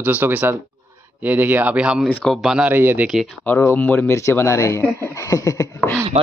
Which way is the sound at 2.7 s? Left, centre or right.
Right.